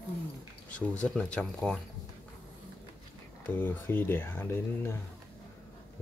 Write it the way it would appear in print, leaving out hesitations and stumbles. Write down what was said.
Su rất là chăm con. Từ khi đẻ đến.